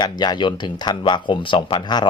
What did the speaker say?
กันยายนถึงธันวาคม